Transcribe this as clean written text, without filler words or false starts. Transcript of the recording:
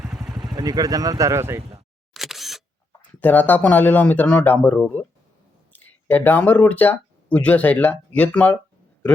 आणि इकडे जाणार दारव्हा साईडला. तर आता आपण आलेलो आहोत मित्रांनो डांबर रोडवर. या डांबर रोडच्या उजव्या साईडला यवतमाळ.